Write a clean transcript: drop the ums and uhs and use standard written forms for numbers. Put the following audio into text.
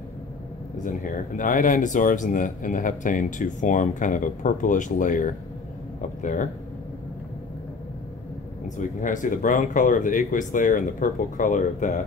is in here. And the iodine dissolves in the heptane to form kind of a purplish layer up there. And so we can kind of see the brown color of the aqueous layer and the purple color of that.